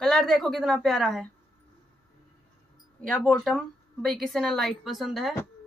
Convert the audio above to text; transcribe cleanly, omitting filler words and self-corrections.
Colour देखो कितना प्यारा है। या बॉटम भाई किसी ने लाइट पसंद है।